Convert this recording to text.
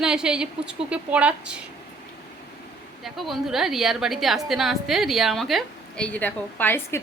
না এসে এই যে পুচকুকে পড়াচ্ছে। দেখো বন্ধুরা, রিয়ার বাড়িতে আসতে না আসতে রিয়া আমাকে এই যে দেখো পায়েস খেতে।